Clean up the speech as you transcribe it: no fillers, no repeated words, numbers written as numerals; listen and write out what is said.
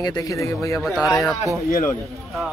देखिए देखिए भैया बता रहे हैं आपको। ये लो जी।